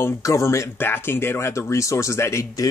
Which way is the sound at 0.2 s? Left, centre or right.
Left.